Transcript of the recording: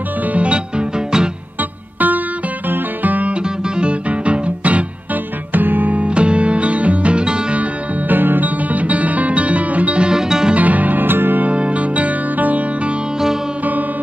(no speech)